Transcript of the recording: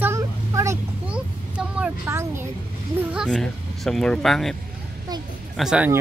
Some are like cool, some are pangit. Yeah, some more pangit. Like Asaan?